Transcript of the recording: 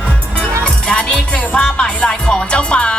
นะนี่คือผ้าไหมลายของเจ้าฟ้า